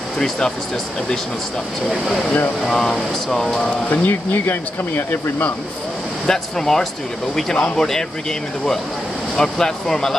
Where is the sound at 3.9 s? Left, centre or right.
Left.